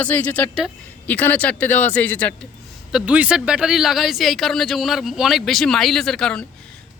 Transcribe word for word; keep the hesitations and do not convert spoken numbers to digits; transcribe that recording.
আছে এই যে চারটে, এখানে চারটে দেওয়া আছে, এই যে চারটে। তো দুই সেট ব্যাটারি লাগাইছি এই কারণে যে ওনার অনেক বেশি মাইলেজের কারণে।